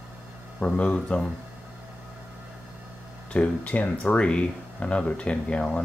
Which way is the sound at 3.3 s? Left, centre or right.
Left.